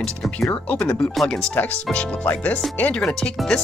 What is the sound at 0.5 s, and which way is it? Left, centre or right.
Speech, left.